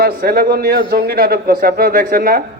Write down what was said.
ছেলেগুলো নিয়ে জঙ্গি নাটক করছে, আপনারা দেখছেন না?